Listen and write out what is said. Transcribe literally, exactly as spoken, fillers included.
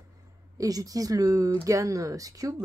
Et j'utilise le G A N Cube.